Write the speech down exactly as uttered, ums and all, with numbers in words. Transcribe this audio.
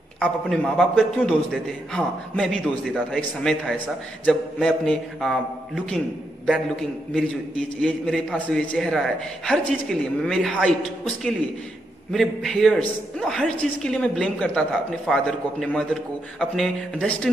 आप अपने माँ बाप पर क्यों दोष देते हैं? हाँ, मैं भी दोष देता था। एक समय था ऐसा जब मैं अपने looking, bad looking, मेरी जो ये, ये मेरे पास जो ये चेहरा है, हर चीज़ के लिए, मेरी हाइट, उसके लिए, मेरे हेयर्स, नो, हर चीज़ के लिए मैं ब्लेम करता था अपने फादर को, अपने मदर को, अपने डेस्टिनी।